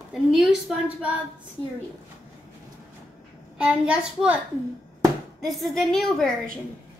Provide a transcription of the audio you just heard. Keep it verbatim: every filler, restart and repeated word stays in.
The new SpongeBob cereal. And guess what? This is the new version.